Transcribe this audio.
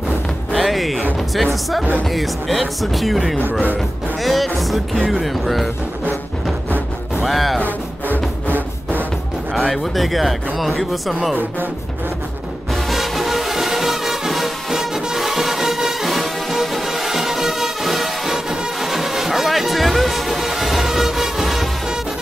Hey, Texas Southern is executing, bruh. Executing, bruh. Wow. All right, what they got? Come on, give us some more. All right, tennis.